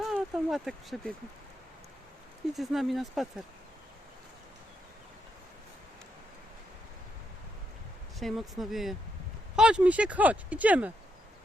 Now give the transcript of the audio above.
A tam łatek przebiegł. Idzie z nami na spacer. Dzisiaj mocno wieje. Chodź, misiek, chodź, idziemy.